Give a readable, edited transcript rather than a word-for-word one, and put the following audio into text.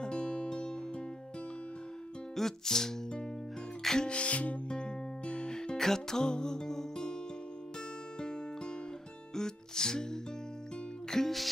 美しかと美し。